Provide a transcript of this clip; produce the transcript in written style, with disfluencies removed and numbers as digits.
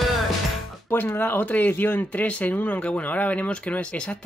Pues nada, otra edición 3 en 1, aunque bueno, ahora veremos que no es exactamente.